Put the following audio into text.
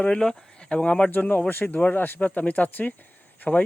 রইল এবং আমার জন্য অবশ্যই দোয়ার আশীর্বাদ আমি চাচ্ছি সবাই।